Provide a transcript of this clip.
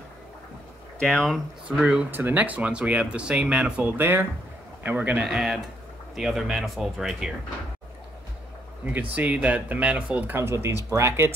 Down through to the next one. So we have the same manifold there, and we're gonna add the other manifold right here. You can see that the manifold comes with these brackets.